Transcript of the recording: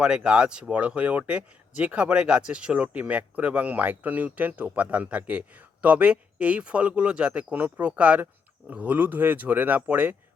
গাছ বড় হয়ে ওঠে, যে খাবারে গাছের 16টি ম্যাক্রো এবং মাইক্রোনিউট্রিয়েন্ট উপাদান থাকে। তবে এই ফলগুলো যাতে কোনো প্রকার হলুদ হয়ে ঝরে না পড়ে।